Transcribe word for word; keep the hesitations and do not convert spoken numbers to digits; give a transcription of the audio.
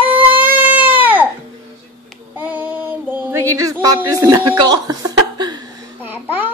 It's like he just popped his knuckle. Bye-bye.